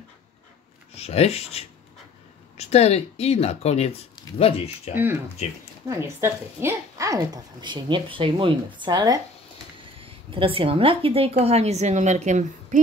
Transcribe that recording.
6, 4 i na koniec 29. No niestety nie, ale to tam się nie przejmujmy wcale. Teraz ja mam Lucky Day, kochani, z numerkiem.